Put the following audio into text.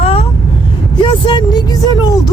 Ya sen ne güzel oldun.